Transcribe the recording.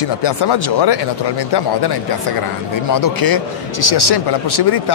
A Piazza Maggiore e naturalmente a Modena in Piazza Grande, in modo che ci sia sempre la possibilità.